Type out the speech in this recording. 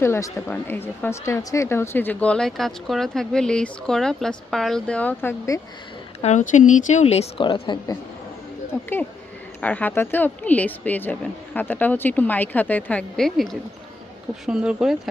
চলে আসতে পারেন। এই যে ফার্স্টে আছে, এটা হচ্ছে যে গলায় কাজ করা থাকবে, লেস করা প্লাস পার্ল দেওয়া থাকবে, আর হচ্ছে নিচেও লেস করা থাকবে। ওকে, আর হাতাতেও আপনি লেস পেয়ে যাবেন। হাতাটা হচ্ছে একটু মাইক হাতায় থাকবে, এই যে খুব সুন্দর করে।